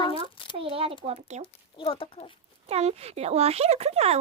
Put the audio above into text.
아니요. 저희 레아 데리고 와볼게요. 이거 어떡해. 짠. 와, 헤드 크기가.